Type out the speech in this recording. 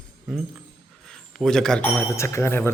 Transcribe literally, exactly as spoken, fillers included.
పూజ కార్యక్రమం అయితే చక్కగా.